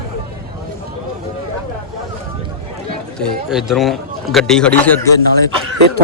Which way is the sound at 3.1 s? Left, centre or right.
Centre.